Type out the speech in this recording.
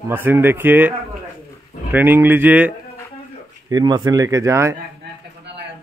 Machine देखिए, training लीजिए, फिर मशीन लेके जाएं।